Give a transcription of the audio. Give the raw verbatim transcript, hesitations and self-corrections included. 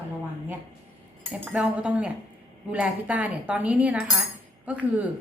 ระวังเนี่ย เนี่ยแม่อ้อมก็ต้องเนี่ยดูแลพี่ต้าเนี่ยตอนนี้เนี่ยนะคะ ก็คือ